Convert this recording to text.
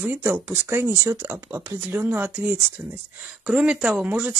Выдал, пускай несет определенную ответственность. Кроме того, может.